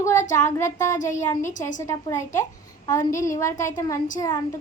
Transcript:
కూడా జాగ్రత్తగా చేయండి చేసేటప్పుడు అయితే. అవునండి, లివర్కి అయితే మంచిగా అంటు.